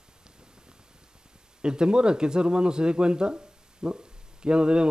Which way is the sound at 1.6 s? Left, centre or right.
Right.